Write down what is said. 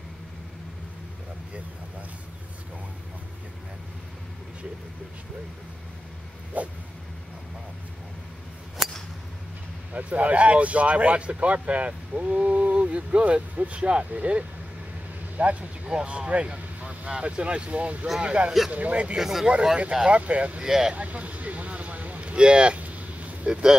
That I'm getting, I'm not, it's going, I'm getting that. At least you hit it pretty straight. I'm not. That's a nice low drive. Straight. Watch the cart path. Ooh, you're good. Good shot. You hit it. That's what you call straight. That's a nice long drive. You may be in the water to get the cart path. Yeah. I couldn't see it. Went out of my Yeah. It did.